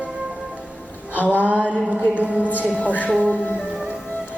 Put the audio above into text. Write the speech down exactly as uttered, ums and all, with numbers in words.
হাওয়ার বুকে দুলছে ফসল।